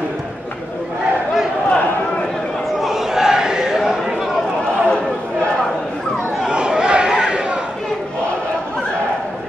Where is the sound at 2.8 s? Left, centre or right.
Centre.